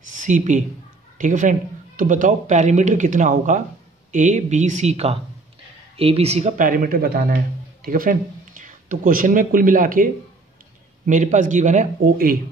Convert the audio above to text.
सी पे, ठीक है फ्रेंड। तो बताओ पेरीमीटर कितना होगा ABC का, ABC का पेरीमीटर बताना है, ठीक है फ्रेंड। तो क्वेश्चन में कुल मिला के मेरे पास गिवन है OA।